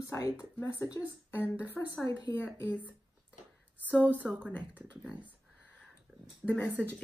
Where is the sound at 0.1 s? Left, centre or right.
Left.